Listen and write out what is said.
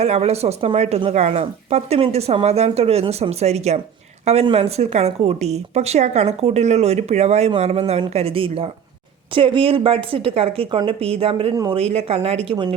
അവളെ സ്വസ്ഥമായിട്ടൊന്ന് കാണാം. 10 മിനിറ്റ് സമാധാനത്തോടെ ഒന്ന് സംസാരിക്കാം. അവൻ മനസ്സിൽ കണക്കുകൂട്ടി. പക്ഷെ ആ കണക്കുകൂട്ടലുകൾ ഒരു പിഴവായി മാറുമെന്ന് അവൻ കരുതിയില്ല. ചെവിയിൽ ബഡ്സ് ഇട്ട് കറക്കിക്കൊണ്ട് പീതാംബരൻ മുറിയിലെ കണ്ണാടിക്ക് മുന്നിൽ.